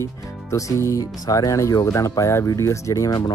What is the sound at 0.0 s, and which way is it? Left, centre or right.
Speech, left.